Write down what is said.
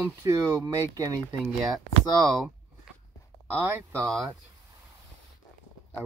To make anything yet, so I thought I